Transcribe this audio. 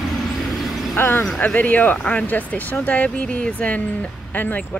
A video on gestational diabetes and like what